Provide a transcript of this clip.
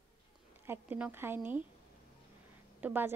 একদিনও খাইনি। তো বাজার।